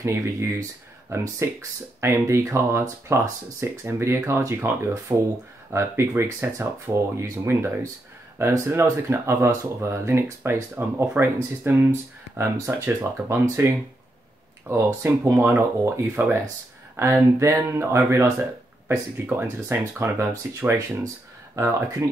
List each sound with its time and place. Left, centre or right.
0.0 s speech: right